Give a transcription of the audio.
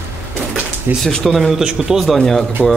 Если что, на минуточку, то здание, какое